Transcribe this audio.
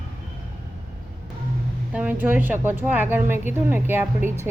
તમે જોઈ શકો છો, આગળ મેં કીધું ને કે આપણી છે.